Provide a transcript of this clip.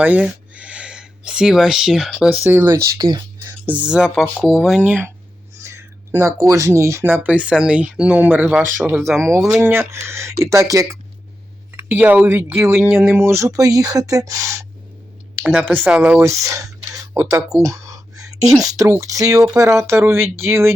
Всі ваші посилочки запаковані. На кожній написаний номер вашого замовлення. І так як я у відділення не можу поїхати, написала ось отаку інструкцію оператору відділення.